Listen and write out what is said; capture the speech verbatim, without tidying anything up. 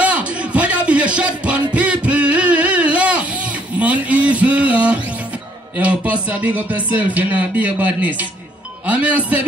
Fire be a shot pan people. Man evil. Yo, Pastor, big up yourself, you know, be a badness. I mean, I say.